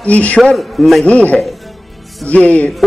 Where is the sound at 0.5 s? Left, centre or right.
Centre.